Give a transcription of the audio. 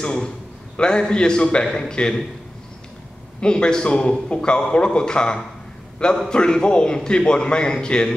ซูและให้พระเยซูแบกกางเขน มุ่งไปสู่ภูเขาโกลโกธา และตรึงพระองค์ที่บนไม้กางเขน